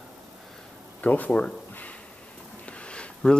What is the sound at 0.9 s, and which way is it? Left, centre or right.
Speech, left.